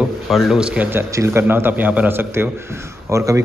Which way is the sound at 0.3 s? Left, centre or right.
Centre.